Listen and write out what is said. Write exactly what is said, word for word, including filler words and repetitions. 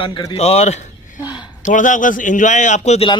और थोड़ा सा बस एंजॉय आपको दिलाना।